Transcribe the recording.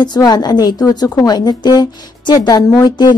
Chuan a neitu chu khawngaihna te, chet dan mawi te.